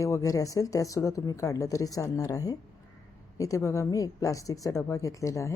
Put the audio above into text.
वगैरे असेल त्यातसुद्धा तुम्ही काढलं तरी चालणार आहे. इथे बघा, मी एक प्लास्टिकचा डबा घेतलेला आहे.